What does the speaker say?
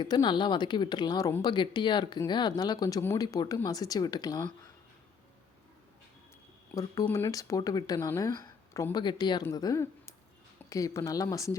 நல்லா வதக்கி விட்டுடலாம். ரொம்ப கெட்டியாக இருக்குங்க, அதனால கொஞ்சம் மூடி போட்டு மசிச்சு விட்டுக்கலாம். ஒரு 2 மினிட்ஸ் போட்டு விட்டேன் நான், ரொம்ப கெட்டியாக இருந்தது. ஓகே, இப்போ நல்லா மசிஞ்சு.